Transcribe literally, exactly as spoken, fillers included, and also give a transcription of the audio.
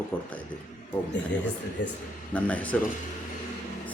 ಕೋರ್ತಾ ಇದ್ದೀವಿ. ಓಂ, ಧನ್ಯವಾದ. ಹೆಸರು ಹೆಸರು? ನನ್ನ ಹೆಸರು.